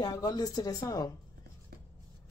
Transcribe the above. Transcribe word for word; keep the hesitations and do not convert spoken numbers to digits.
Y'all go listen to that song.